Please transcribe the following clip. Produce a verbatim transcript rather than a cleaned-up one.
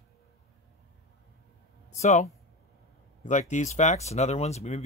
So, you like these facts and other ones, maybe.